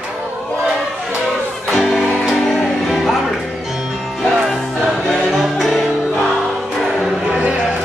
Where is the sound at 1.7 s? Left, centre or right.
Centre.